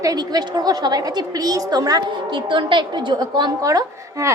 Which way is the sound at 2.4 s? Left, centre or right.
Right.